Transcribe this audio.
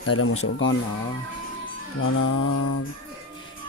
Đây là một số con nó.